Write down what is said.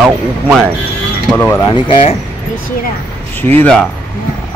हा उपमा आहे, बरोबर. आणि काय आहे? हे शिरा. शिरा.